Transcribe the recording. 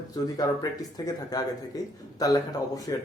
যদি কারো প্র্যাকটিস থেকে থাকে আগে থেকেই, তার লেখাটা অবশ্যই।